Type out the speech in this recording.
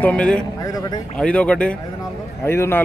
9 51 51 54.